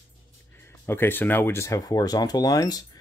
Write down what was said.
Okay, so now we just have horizontal lines.